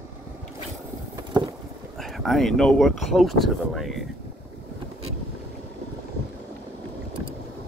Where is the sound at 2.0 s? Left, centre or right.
Centre.